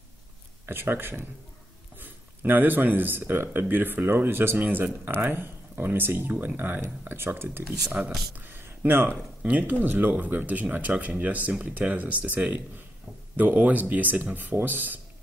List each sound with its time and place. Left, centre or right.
0.7 s speech: right
4.6 s speech: right
8.0 s speech: right
8.4 s a sound: right
9.1 s speech: right